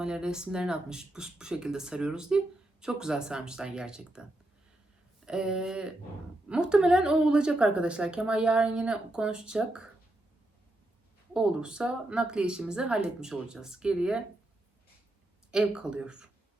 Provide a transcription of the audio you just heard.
Resimlerini atmış. Bu şekilde sarıyoruz diye. Çok güzel sarmışlar gerçekten. Muhtemelen o olacak arkadaşlar. Kemal yarın yine konuşacak. O olursa nakliye işimizi halletmiş olacağız. Geriye ev kalıyor.